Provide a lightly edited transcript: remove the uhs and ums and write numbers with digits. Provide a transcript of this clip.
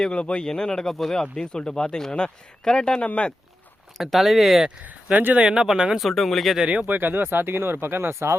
வீடியோக்குள்ளே போய் என்ன நடக்க போகுது அப்படின்னு சொல்லிட்டு பார்த்தீங்கன்னா, கரெக்டாக நம்ம தலைவி ரஞ்சிதம் என்ன பண்ணாங்கன்னு சொல்லிட்டு உங்களுக்கே தெரியும். போய் கதவை சாத்திக்கின்னு ஒரு பக்கம் நான் சாவ.